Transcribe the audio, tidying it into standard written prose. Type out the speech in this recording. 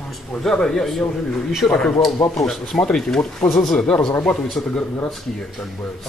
Использовать. Да, я уже вижу. Еще такой вопрос. Да. Смотрите, вот ПЗЗ, да, разрабатываются это городские, как бы.